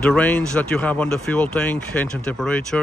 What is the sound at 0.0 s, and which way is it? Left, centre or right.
Speech, centre.